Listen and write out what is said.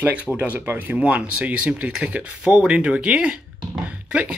Flxible does it both in one. So you simply click it forward into a gear, click,